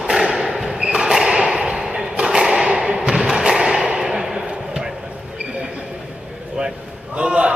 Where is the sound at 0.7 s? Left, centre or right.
Centre.